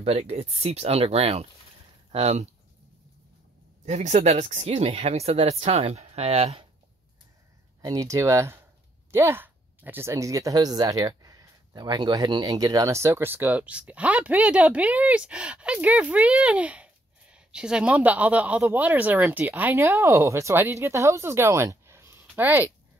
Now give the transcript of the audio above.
But it seeps underground. Having said that, excuse me, having said that, it's time. I need to, yeah, I need to get the hoses out here. That way I can go ahead and get it on a soaker scope. Hi, Pia Berries. Hi, girlfriend. She's like, Mom, all the waters are empty. I know. That's why I need to get the hoses going. All right.